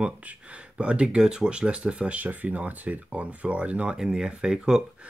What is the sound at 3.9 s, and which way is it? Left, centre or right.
Speech, centre.